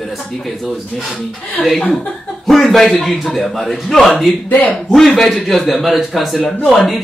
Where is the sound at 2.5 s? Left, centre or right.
Centre.